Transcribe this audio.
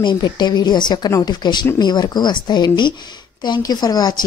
మేము పెట్టే వీడియోస్ యొక్క నోటిఫికేషన్ మీ వరకు వస్తాయండి. Thank you for watching.